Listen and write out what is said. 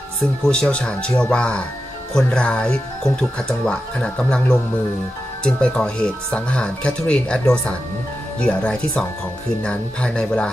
ซึ่งผู้เชี่ยวชาญเชื่อว่า คนร้ายคงถูกขัดจังหวะขณะกำลังลงมือ จึงไปก่อเหตุสังหารแคทเธอรีน แอดโดสัน เหยื่อรายที่ 2 ของคืนนั้นภายในเวลา